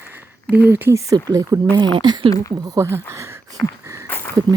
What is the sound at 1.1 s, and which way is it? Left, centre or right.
Speech, right.